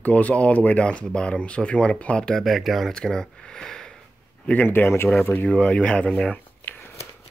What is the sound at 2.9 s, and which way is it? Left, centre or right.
Speech, centre.